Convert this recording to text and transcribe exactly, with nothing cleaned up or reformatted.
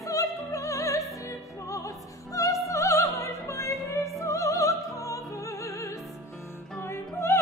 Grassy plots are side by hazel covers. I